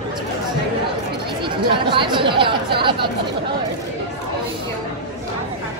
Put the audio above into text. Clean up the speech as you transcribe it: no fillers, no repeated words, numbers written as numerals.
It's been easy to try to find both of y'all, so I have the same color. Thank you.